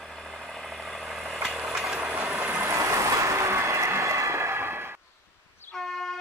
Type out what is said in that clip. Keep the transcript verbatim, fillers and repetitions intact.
(no speech)